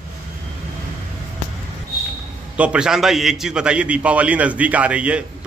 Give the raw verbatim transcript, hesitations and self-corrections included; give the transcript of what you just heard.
तो प्रशांत भाई एक चीज़ बताइए, दीपावली नज़दीक आ रही है।